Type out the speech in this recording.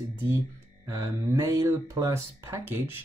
The MailPlus package.